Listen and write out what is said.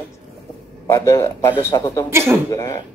Pada satu tempat juga.